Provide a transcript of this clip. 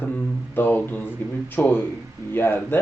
Farkında olduğunuz gibi çoğu yerde.